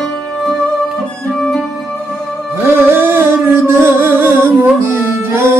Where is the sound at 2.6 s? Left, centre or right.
Right.